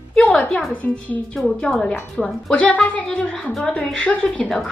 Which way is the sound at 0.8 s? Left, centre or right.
Left.